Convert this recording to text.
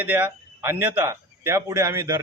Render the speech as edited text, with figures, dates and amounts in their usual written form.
द्या, अन्यथा त्यापुढे आम्ही.